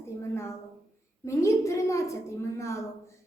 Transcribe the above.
Минало. Мені 13 минало.